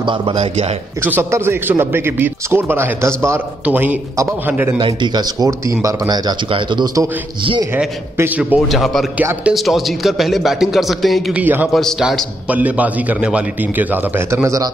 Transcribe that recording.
बार बनाया गया है। 170 से 190 के बीच स्कोर बना है 10 बार, तो वहीं अबव 190 का स्कोर 3 बार बनाया जा चुका है। तो दोस्तों ये है पिच रिपोर्ट, जहां पर कैप्टन टॉस जीतकर पहले बैटिंग कर सकते हैं, क्योंकि यहां पर स्टैट्स बल्लेबाजी करने वाली टीम के ज्यादा बेहतर नजर आते।